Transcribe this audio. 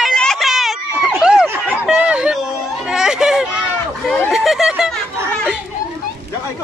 Arlette!